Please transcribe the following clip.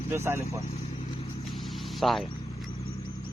เลี้ยวซ้ายหรือขวา ซ้าย